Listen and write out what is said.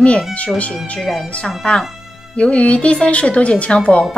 免修行之人上当。由于第三世多杰羌佛。